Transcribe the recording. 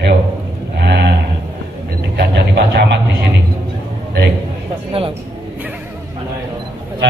Ayo. Nah, dikancani Pak Camat di sini. Baik.